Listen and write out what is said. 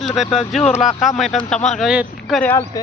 तर जीवरला काम आहे त्यांच्या मागं, हे घरी आलते.